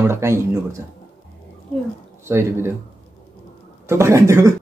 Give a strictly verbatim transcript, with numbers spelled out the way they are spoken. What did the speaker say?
यहाँबाट कहीँ हिँड्नुपर्छ। सय रुपियाँ देऊ। थुक्पा खान्छु।